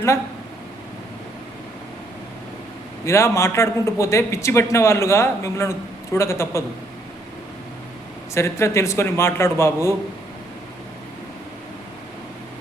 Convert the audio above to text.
ఎట్లా? ఇలా మాట్లాడుకుంటూ పోతే పిచ్చి పట్టిన వాళ్ళుగా మిమ్మల్ని చూడక తప్పదు. చరిత్ర తెలుసుకొని మాట్లాడు బాబు.